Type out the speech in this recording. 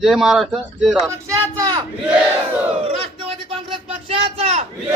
जय महाराष्ट्र, जय राम. पक्षाचा, राष्ट्रवादी काँग्रेस पक्षाचा.